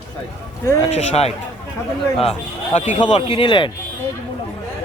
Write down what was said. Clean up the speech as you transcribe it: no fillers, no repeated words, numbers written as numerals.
160। হ্যাঁ, কি খবর, কি নিলেন?